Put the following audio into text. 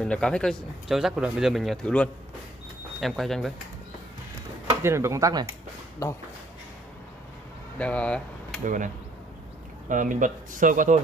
Mình đã cắm hết các chéo jack rồi, bây giờ mình thử luôn. Em quay cho anh với. Trước tiên mình bật công tắc này. Đâu? Được rồi. Được rồi này. Mình bật sơ qua thôi.